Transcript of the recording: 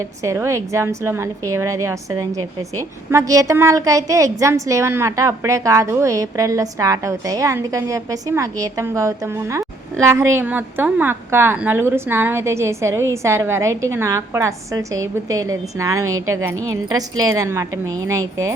చెప్పారు. ఎగ్జామ్స్లో మళ్ళీ ఫీవర్ అది వస్తుందని చెప్పేసి. మా గీతమాలకైతే ఎగ్జామ్స్ లేవన్నమాట, అప్పుడే కాదు ఏప్రిల్లో స్టార్ట్ అవుతాయి. అందుకని చెప్పేసి మా గీతం గౌతమున లహరి మొత్తం మా అక్క నలుగురు స్నానం అయితే చేశారు. ఈసారి వెరైటీగా నాకు కూడా అస్సలు చేయబుద్ధి లేదు స్నానం ఏంటో కానీ ఇంట్రెస్ట్ లేదనమాట మెయిన్ అయితే.